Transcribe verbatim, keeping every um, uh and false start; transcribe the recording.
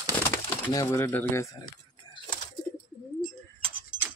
इतने बुरे डर गए सारे।